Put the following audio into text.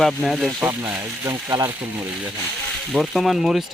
পাবনা দর্শক। পাবনা একদম কালারফুল মরিচ দেখেন। বর্তমান মরিচ।